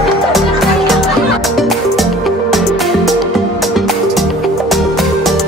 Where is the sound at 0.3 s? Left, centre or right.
Centre.